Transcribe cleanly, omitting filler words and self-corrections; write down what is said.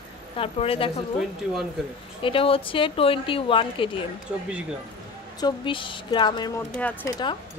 তারপরে দেখাবো 21 ক্যারেট। এটা হচ্ছে 21 কেডিএম, 24 গ্রাম। 24 গ্রামের মধ্যে আছে এটা।